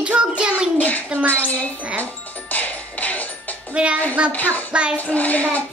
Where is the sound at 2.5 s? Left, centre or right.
Left.